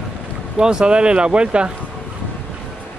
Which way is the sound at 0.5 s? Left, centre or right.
Centre.